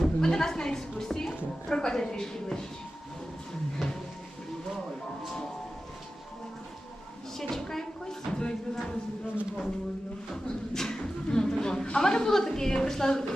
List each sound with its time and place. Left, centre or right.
0.0 s bleat: centre
1.7 s a woman's voice: centre
7.3 s a sound: centre
10.3 s a woman's voice: centre